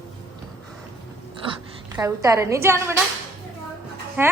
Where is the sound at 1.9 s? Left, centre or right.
Centre.